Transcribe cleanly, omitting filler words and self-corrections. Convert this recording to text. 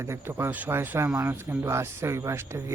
দেখতে পারো শয়ে শয়ে মানুষ কিন্তু আসছে ওই পাশটা দিয়ে।